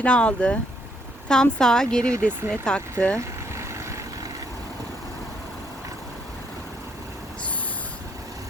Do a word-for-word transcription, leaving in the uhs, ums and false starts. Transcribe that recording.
Aldı. Tam sağ geri videsine taktı.